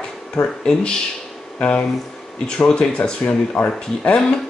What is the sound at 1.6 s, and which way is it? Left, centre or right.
Speech, left.